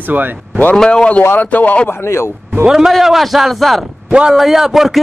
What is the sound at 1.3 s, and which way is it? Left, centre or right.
Speech, left.